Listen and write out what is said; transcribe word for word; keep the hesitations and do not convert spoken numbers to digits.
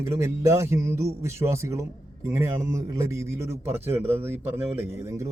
എല്ലാ ഹിന്ദു വിശ്വാസികളും ഇങ്ങനെയാണെന്നുള്ള രീതിയിലൊരു പറച്ചിലുണ്ട്. അതായത് ഈ പറഞ്ഞ പോലെ ഏതെങ്കിലും.